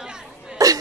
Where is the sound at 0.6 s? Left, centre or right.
Right.